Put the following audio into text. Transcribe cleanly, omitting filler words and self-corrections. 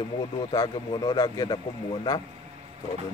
Mũndũ ũtangĩmuona ũrĩa angĩenda kũmuona tondũ.